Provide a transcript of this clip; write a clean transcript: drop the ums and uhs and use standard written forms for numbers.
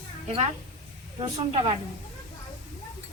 এবার রসুনটা বাটবো।